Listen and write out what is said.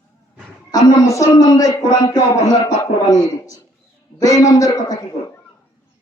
আমরা মুসলমানরাই কোরআনকে অবহেলার পাত্র বানিয়ে দিচ্ছি, বেঈমানদের কথা কি বলবো?